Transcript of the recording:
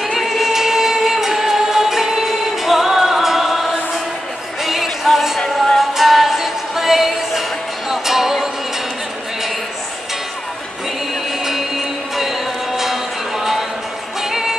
We will be one, because love has its place in the whole human race. We will be one.